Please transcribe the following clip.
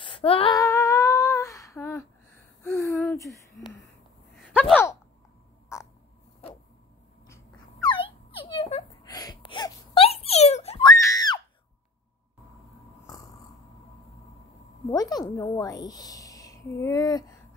What that noise?